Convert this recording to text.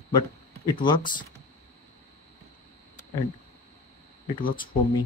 But it works, and it works for me.